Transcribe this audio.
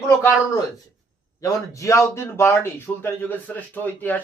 কারণ রয়েছে। যেমন জিয়াউদ্দিন বার্নি সুলতানি যুগের শ্রেষ্ঠ ঐতিহাসিক।